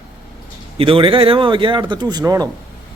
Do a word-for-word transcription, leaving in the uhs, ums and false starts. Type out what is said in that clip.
ഇതുകൂടി കഴിഞ്ഞാൽ മാവയ്ക്ക് അടുത്ത ട്യൂഷൻ പോകണം.